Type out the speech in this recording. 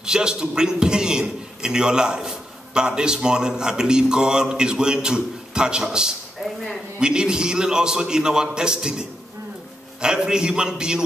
Just to bring pain in your life. But this morning, I believe God is going to touch us. Amen. We need healing also in our destiny. Every human being.